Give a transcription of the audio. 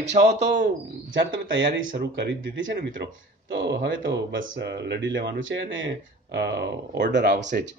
પરીક્ષાઓ તો જ્યારે તમે તૈયારી શરૂ કરી જ દીધી છે ને મિત્રો, તો હવે તો બસ લડી લેવાનું છે અને ઓર્ડર આવશે જ.